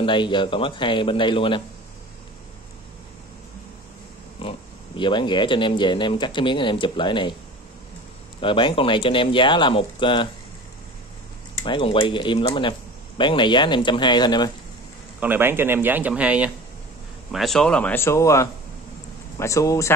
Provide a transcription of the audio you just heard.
Đây giờ còn mất hai bên đây luôn anh em. Giờ bán rẻ cho anh em về anh em cắt cái miếng anh em chụp lại này. Rồi bán con này cho anh em giá là một máy còn quay im lắm anh em. Bán này giá anh em 120 thôi anh em ơi. Con này bán cho anh em giá 120 nha. Mã số là mã số 6.